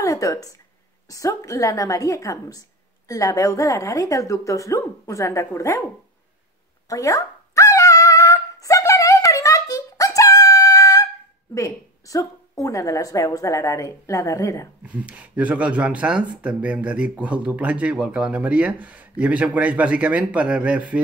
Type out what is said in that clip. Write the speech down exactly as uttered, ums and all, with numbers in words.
Hola a tots! Soc l'Anna Maria Camps, la veu de l'Arare del doctor Slump, us en recordeu? O jo? Hola! Soc l'Arare Norimaki! Unxa! Bé, sóc una de les veus de l'Arare, la darrera. Jo sóc el Joan Sanz, també em dedico al doblatge, igual que l'Anna Maria, i a mi se'm coneix bàsicament per haver fet